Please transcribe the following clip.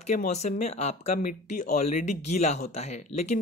के मौसम में आपका मिट्टी ऑलरेडी गीला होता है, लेकिन।